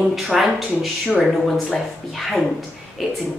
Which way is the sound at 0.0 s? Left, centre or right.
Centre.